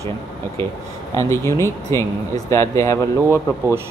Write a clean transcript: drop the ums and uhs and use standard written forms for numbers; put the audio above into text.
Okay, and the unique thing is that they have a lower proportion.